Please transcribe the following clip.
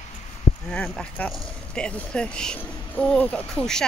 And back up. Bit of a push. Oh, got a cool shower.